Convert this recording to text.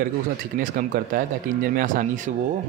करके उसका थिकनेस कम करता है ताकि इंजन में आसानी से वो।